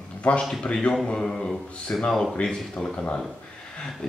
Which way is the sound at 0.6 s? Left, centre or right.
Centre.